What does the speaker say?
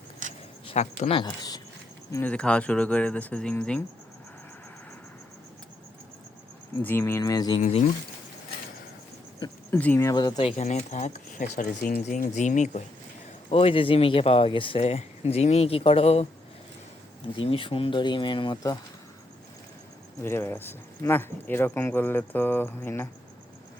শাক তো না ঘাস। এই যে খাওয়া শুরু করে দিয়েছে জিং জিং, জিমির মেয়ে জিং জিং। জিমি আপাতত এখানেই থাক। সরি, জিং জিং, জিমি কই? ওই যে জিমিকে পাওয়া গেছে। জিমি কি করো? জিমি সুন্দরী মেয়ের মতো ঘুরে বেড়াচ্ছে। না, এরকম করলে তো হয় না।